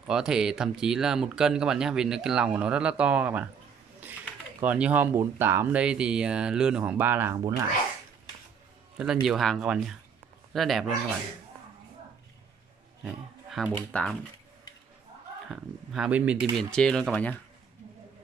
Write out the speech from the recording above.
Có thể thậm chí là 1 cân các bạn nhé, vì cái lòng của nó rất là to các bạn. Còn như hom 48 đây thì lươn được khoảng 3 lạng 4 lạng. Rất là nhiều hàng các bạn nhé. Rất là đẹp luôn các bạn. Đấy, hàng 48. Hàng bên mình thì miền chê luôn các bạn nhé.